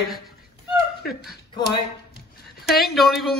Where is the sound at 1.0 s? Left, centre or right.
Centre.